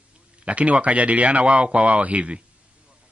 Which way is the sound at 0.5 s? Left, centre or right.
Right.